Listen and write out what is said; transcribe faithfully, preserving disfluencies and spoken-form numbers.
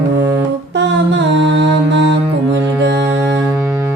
পা মা মা কোমল গা।